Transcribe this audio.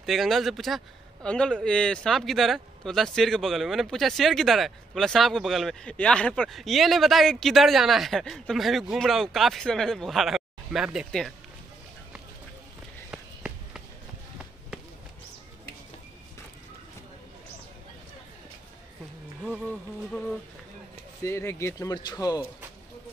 तो एक अंकल से पूछा, अंकल ये सांप किधर है? तो बोला शेर के बगल में। मैंने पूछा शेर किधर है? तो बोला सांप के बगल में। यार पर ये नहीं बताया कि किधर जाना है। तो मैं भी घूम रहा हूँ, काफ़ी समय से घुमा रहा हूँ। मैप देखते हैं। शेर है गेट नंबर 6।